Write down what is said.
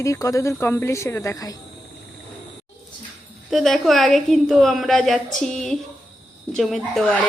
দিদির কতদূর কমপ্লিট সেটা দেখাই। তো দেখো আগে কিন্তু আমরা যাচ্ছি জমির দুয়ারে।